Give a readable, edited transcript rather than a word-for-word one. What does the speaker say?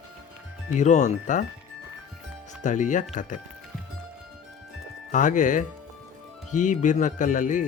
ಇರೋ ಅಂಥ ಸ್ಥಳೀಯ ಕತೆ. ಹಾಗೆ ಈ ಬೀರ್ನಕಲ್ಲಲ್ಲಿ.